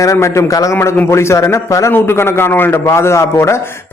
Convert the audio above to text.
மற்றும் கலகமடக்கும் போலீசார் என பல நூற்றுக்கணக்கானவர்களோட பாதுகாப்போட.